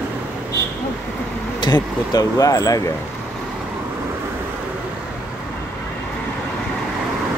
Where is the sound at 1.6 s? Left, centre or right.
Left.